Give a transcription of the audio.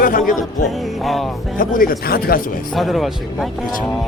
한개도 없고 아, 갖고 보니까 다 들어갈 수가 있어요. 다 들어갈 수 있고. 그렇죠.